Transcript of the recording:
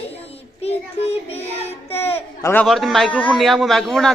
পৃথিবীতে। কালকে পরের দিন মাইক্রোফোন নিয়ে আমু, মাইক্রোফোন।